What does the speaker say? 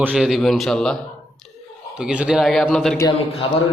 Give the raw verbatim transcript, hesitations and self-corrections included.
বসিয়ে দিব ইনশাল্লাহ। তো কিছুদিন আগে আপনাদেরকে আমি খাবারের।